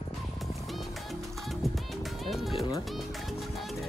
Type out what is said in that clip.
That's a good one.